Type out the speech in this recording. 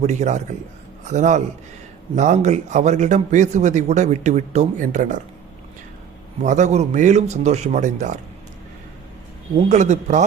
விடுகிறார்கள். அதனால் நாங்கள் அவர்களிடம் பேசுவதை கூட விட்டுவிட்டோம் என்றனர். மதகுரு மேலும் சந்தோஷமடைந்தார். உங்களது